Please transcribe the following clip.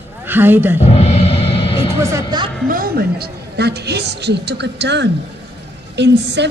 Hyder. It was at that moment that history took a turn. In